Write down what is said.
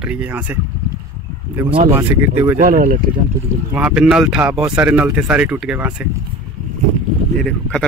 रही है यहाँ से, देखो सब वहाँ से गिरते हुए जा रहे हैं। वहाँ पे नल था, बहुत सारे नल थे, सारे टूट गए वहाँ से। ये देखो खतरनाक।